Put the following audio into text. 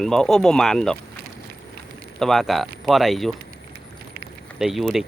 บ่ โอ้ บ่หมานดอก แต่ว่าก็พอได้อยู่ ได้อยู่ได้